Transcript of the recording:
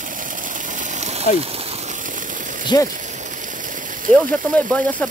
Aí. Gente, eu já tomei banho nessa